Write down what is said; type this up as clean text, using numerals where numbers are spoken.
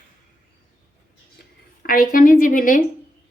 আর এখানে যে বেলের